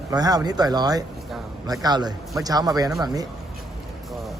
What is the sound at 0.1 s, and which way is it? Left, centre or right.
A man's voice, centre.